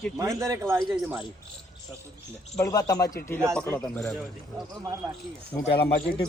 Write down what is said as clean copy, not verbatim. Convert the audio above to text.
મહેન્દ્ર, એક લાવી જજે મારી. બળબા, તમારી ચિઠ્ઠી લો, પકડો તમે. હું પેલા મારી ચિઠ્ઠી.